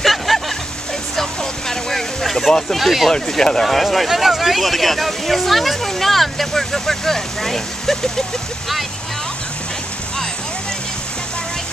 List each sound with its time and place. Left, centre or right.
0.0 s a sound: centre
1.1 s vehicle: centre
2.8 s speech: centre
3.1 s speech: centre
3.6 s speech: centre